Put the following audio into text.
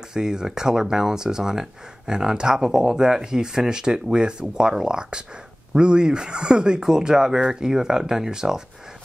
The color balances on it. And on top of all of that, he finished it with Waterlox. Really, really cool job, Eric. You have outdone yourself.